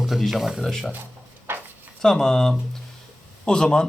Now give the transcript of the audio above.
Nokta diyeceğim arkadaşlar. Tamam. O zaman.